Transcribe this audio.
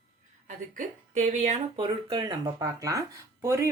அதுக்கு தேவையான பொருட்கள் நம்ம பார்க்கலாம். பொரி.